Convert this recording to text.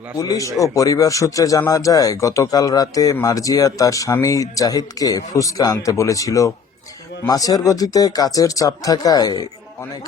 Police ও পরিবার সূত্রে জানা যায়, গতকাল রাতে মার্জিয়া তার স্বামী জাহিদকে ফুচকা আনতে বলেছিল। মাছের গতিতে কাচের চাপ থাকায় অনেক।